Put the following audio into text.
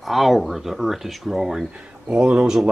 hour the Earth is growing, all of those